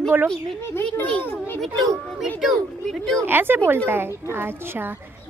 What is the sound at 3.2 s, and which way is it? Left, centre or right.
A woman's voice, right.